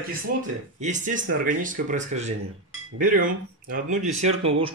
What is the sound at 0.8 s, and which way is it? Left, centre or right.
Speech, right.